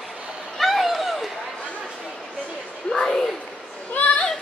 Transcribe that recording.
Mommy! Mommy! What?